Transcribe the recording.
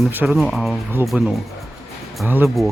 Не в ширину, а в глибину. Глибокий.